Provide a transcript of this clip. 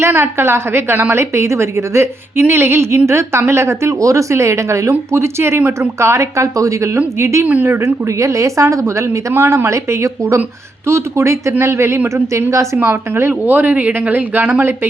நாட்களாகவே கனமழை பெய்து வருகிறது. இந்நிலையில் இன்று தமிழகத்தில் ஒரு சில இடங்களிலும் புதுச்சேரி மற்றும் காரைக்கால் பகுதிகளிலும் இடி மின்னலுடன் கூடிய லேசானது முதல் மிதமான மழை பெய்யக்கூடும். தூத்துக்குடி, திருநெல்வேலி மற்றும் தென்காசி மாவட்டங்களில் ஓரிரு இடங்களில் கனமழை.